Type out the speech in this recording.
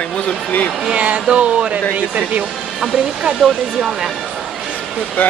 Faimosul flip. E 2 ore de interviu. Am primit cadou de ziua mea. Super.